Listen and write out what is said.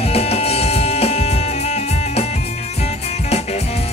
(no speech)